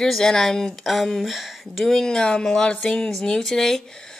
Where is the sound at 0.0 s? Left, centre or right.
Centre.